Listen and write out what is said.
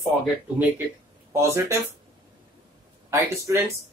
Forget to make it positive, right students?